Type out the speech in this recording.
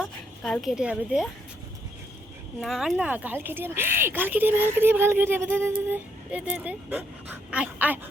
গাল কেটে যাবে, দে। না না, গাল কেটে যাবে, গাল কেটে যাবে, গাল কেটে যাবে, গাল কেটে যাবে, দে দে দে দে দে দে দে, আয় আয়।